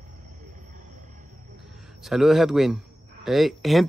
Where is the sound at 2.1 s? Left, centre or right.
Centre.